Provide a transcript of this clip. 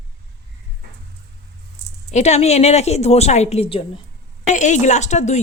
এটা আমি এনে রাখি ধোসা ইডলির জন্য। এই গ্লাসটা 2।